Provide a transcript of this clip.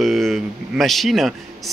machine.